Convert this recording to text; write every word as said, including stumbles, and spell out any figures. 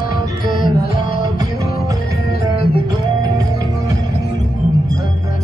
Can I love you in every way?